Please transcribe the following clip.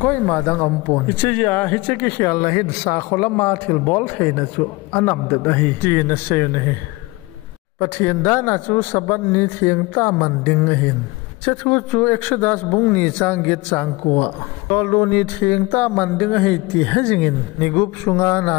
Koima dang aumpon. Hiche jeh a, hiche kikhelna hin sakho lama thilbol theina chu anamdet ahi, tin asei un ahi. Pathen dan a chu Sabbath ni thengtah man ding ahin. Hiche thu chu Exodus bung 2 chang 8 chang 9 a, choldo ni thengtah man ding ahi ti hejingin, ni gup sunga na